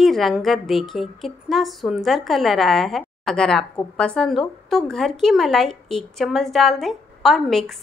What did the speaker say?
रंगत देखें, कितना सुंदर कलर आया है। अगर आपको पसंद हो तो घर की मलाई 1 चम्मच डाल दें और मिक्स।